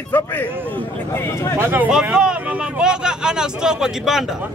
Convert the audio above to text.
Although mama mboga ana store kwa kibanda.